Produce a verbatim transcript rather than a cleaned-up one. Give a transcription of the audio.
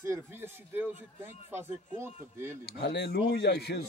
Servir esse Deus e tem que fazer conta dele. Não é Aleluia, Jesus.